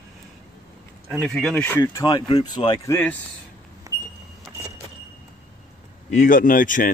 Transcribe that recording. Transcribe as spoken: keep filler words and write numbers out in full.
And if you're gonna shoot tight groups like this, you got no chance.